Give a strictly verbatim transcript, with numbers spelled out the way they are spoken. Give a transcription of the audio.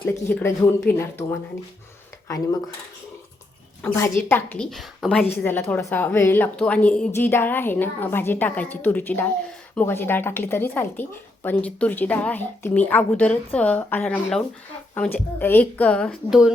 की इकडं घेऊन पिणार तो मनाने. आणि मग भाजी टाकली. भाजी शिजायला थोडासा वेळ लागतो. आणि जी डाळ आहे ना भाजी टाकायची, तुरीची डाळ, मुगाची डाळ टाकली तरी चालती, पण जी तुरीची डाळ आहे ती मी अगोदरच अलाराम लावून म्हणजे एक दोन.